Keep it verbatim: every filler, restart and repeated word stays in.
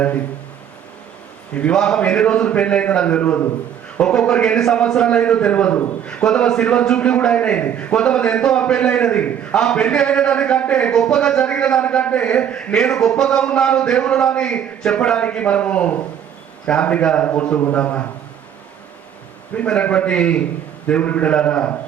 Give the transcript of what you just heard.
ఈ వివాహం ఎన్ని రోజులు పెళ్ళి అయిందో నాకు తెలియదు. ఒక్కొక్కరికి ఎన్ని సంవత్సరాలు అయిందో తెలియదు. కొంతమంది సిల్వర్ జూబ్లీ కూడా అయినది, కొంతమంది ఎంతో పెళ్ళి అయినది. ఆ పెళ్లి అయిన దానికంటే, గొప్పగా జరిగిన దానికంటే నేను గొప్పగా ఉన్నాను దేవుడు అని చెప్పడానికి మనము ఫ్యామిలీగా ఉంటూ ఉన్నామా? ప్రియమైనటువంటి దేవుని బిడ్డలారా.